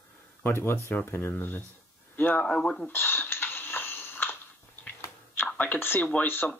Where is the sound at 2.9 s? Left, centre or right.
Left.